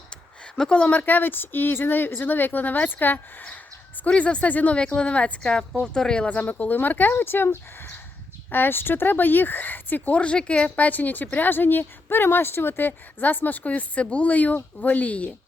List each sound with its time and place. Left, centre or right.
0.7 s a woman's voice: left
6.2 s a woman's voice: left